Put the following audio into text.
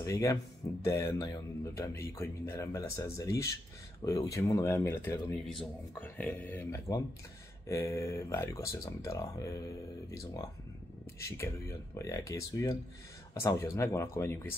A vége, de nagyon reméljük, hogy minden rendben lesz ezzel is. Úgyhogy mondom, elméletileg a mi vízumunk megvan. Várjuk azt, hogy az Amidala vízuma sikerüljön, vagy elkészüljön. Aztán, hogyha az megvan, akkor megyünk vissza.